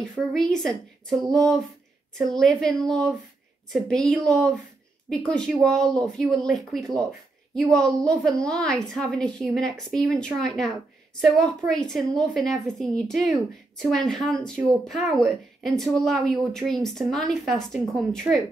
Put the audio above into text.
For a reason, to love, to live in love, to be love, because you are love, you are liquid love. You are love and light having a human experience right now. So operate in love in everything you do to enhance your power and to allow your dreams to manifest and come true.